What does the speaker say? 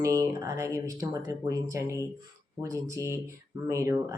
అలాగే విష్ణుమూర్తిని పూజించండి. పూజించి మీరు.